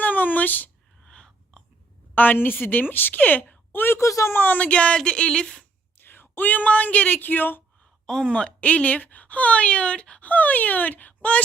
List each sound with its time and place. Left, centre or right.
0.0 s speech: left
1.0 s a sound: centre
2.1 s speech: left
3.7 s speech: left
4.4 s speech: left
4.7 s speech: left
6.0 s speech: left
8.0 s speech: centre
10.2 s speech: left